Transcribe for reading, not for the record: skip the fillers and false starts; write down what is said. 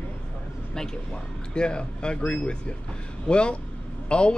make it work. Yeah, I agree with you. Well, all